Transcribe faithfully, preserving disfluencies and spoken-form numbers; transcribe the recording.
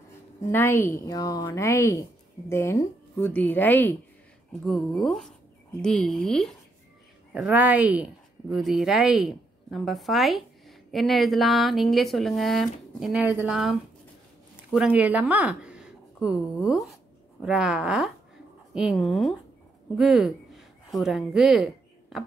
நை யானை. தென் குதிரை. கு தி ரை குதிரை. நம்பர் ஃபைவ் என்ன எழுதலாம்? நீங்களே சொல்லுங்கள், என்ன எழுதலாம்? குரங்கு எழுதலாமா? கு ரா இங் கு குரங்கு.